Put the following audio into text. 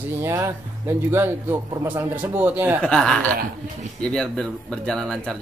Dan juga untuk permasalahan tersebut ya. Ya biar berjalan lancar.